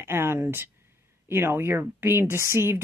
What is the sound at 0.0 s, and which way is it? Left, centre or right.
A woman's voice, right.